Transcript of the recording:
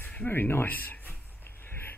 Very nice.